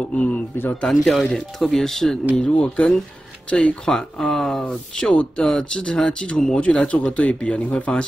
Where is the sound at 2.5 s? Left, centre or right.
Left.